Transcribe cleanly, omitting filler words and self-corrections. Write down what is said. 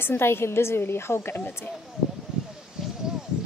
እንታይ ይህሉ ዝብል እየ ከውግዕ መፅየ።